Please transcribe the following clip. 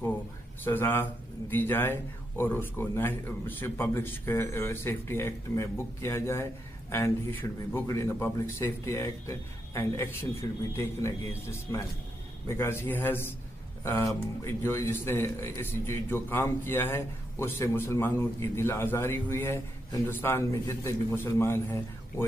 को सज़ा दी जाए और उसको public safety act में बुक किया जाए and he should be booked in Public Safety Act and action should be taken against this man because he has जो जिसने जो काम किया है उससे मुसलमानों की दिल आज़ारी हुई है। हिंदुस्तान में जितने भी मुसलमान हैं वो।